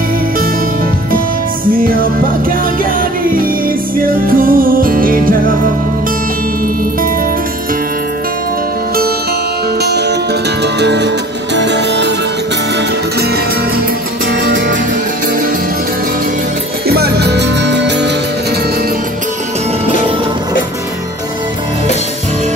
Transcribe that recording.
Siapakah gadis yang ku idam? Iman.